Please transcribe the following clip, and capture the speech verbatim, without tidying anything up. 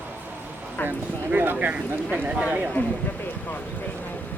จะเบรกก่อนหรือจะยังไง